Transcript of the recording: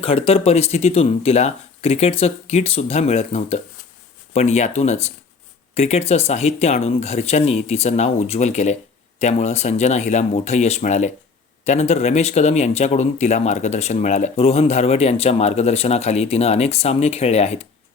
खडतर परिस्थितीतून तिला क्रिकेटचं किटसुद्धा मिळत नव्हतं, पण यातूनच क्रिकेटचं साहित्य आणून घरच्यांनी तिचं नाव उज्ज्वल केलं. त्यामुळं संजना हिला मोठं यश मिळाले. त्यानंतर रमेश कदम यांच्याकडून तिला मार्गदर्शन मिळालं. रोहन धारवट यांच्या मार्गदर्शनाखाली तिनं अनेक सामने खेळले आहेत.